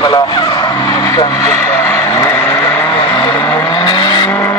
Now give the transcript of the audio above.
Mellan.